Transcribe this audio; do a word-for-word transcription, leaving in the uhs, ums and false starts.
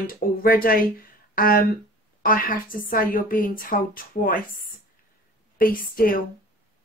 Already. Um, I have to say you're being told twice, be still.